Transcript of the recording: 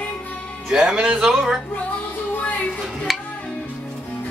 Jamming is over.